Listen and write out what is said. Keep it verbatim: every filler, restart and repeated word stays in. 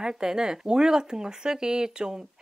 할 때는 오일 같은 거 쓰기 좀.